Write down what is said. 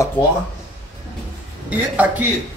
Cola. E aqui